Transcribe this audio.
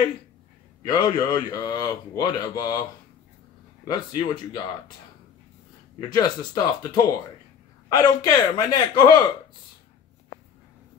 Yeah, whatever. Let's see what you got. You're just a stuffed toy. I don't care, my neck hurts.